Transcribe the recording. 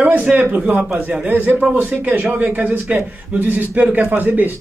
É um exemplo, viu, rapaziada? É um exemplo pra você que é jovem, que às vezes quer, no desespero, quer fazer besteira.